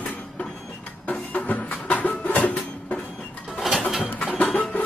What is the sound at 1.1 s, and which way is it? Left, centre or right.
Music, left.